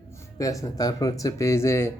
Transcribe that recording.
ঠিক আছে? তারপর হচ্ছে পেজে।